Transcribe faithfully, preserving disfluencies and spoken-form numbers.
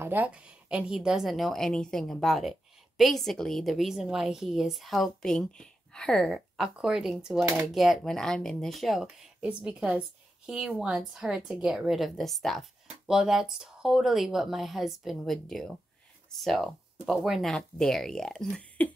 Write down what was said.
And he doesn't know anything about it. Basically, the reason why he is helping her, according to what I get when I'm in the show, is because he wants her to get rid of the stuff. Well, that's totally what my husband would do. So, but we're not there yet.